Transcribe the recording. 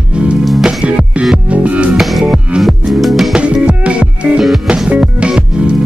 (no speech)